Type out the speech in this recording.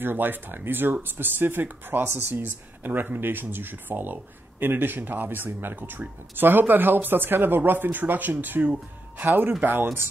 Your lifetime. These are specific processes and recommendations you should follow, in addition to obviously medical treatment. So I hope that helps. That's kind of a rough introduction to how to balance.